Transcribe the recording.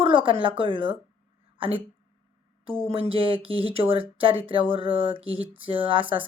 लोकांना कळलं आणि तू म्हणजे की हिच्यावर चारित्र्यावर की हिच असं असं.